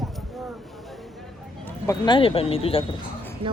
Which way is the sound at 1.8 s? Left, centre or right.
Centre.